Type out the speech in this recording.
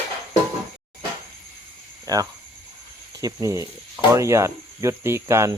เอา คลิปนี้ขออนุญาตยุติการ